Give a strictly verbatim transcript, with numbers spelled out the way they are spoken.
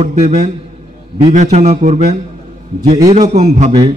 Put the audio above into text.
দেবেন, বিবেচনা করবেন যে এরকমভাবে।